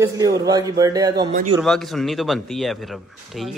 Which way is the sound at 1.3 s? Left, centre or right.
Right.